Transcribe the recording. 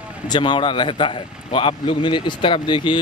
जमावड़ा रहता है। और आप लोग मेरे इस तरफ देखिए।